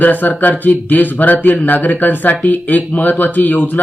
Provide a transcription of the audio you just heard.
केंद्र सरकारची देशभरातील नागरिकांसाठी एक महत्वाची योजना.